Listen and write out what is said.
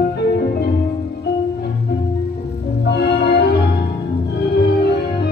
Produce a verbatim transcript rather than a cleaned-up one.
(no speech)